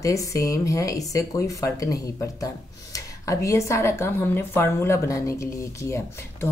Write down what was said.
Same है, इससे कोई फ़र्क नहीं पड़ता। अब ये सारा काम हमने फार्मूला बनाने के लिए किया। तो।